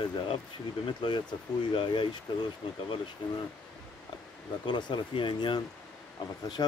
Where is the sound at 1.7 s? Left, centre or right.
Left.